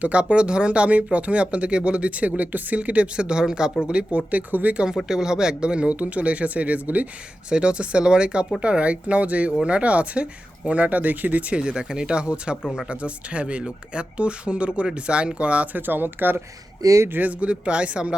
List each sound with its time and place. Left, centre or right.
0.0 s speech: right
4.3 s speech: right
5.0 s speech: centre; by 7.1 s right
7.5 s speech: right
11.5 s speech: right
15.7 s speech: right
17.1 s speech: right
17.4 s speech: right